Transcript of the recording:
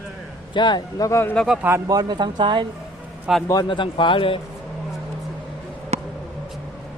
ใช่แล้วก็ผ่านบอลไปทางซ้าย ผ่านบอลมาทางขวาเลย